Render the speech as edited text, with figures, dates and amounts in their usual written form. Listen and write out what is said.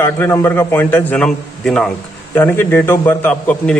8वें number का point है जन्म दिनांक, यानी कि date of birth आपको अपनी।